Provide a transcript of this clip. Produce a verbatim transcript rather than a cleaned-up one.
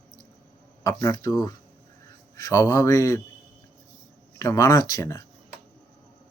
আপনার তো স্বভাবে এটা মানাচ্ছে না।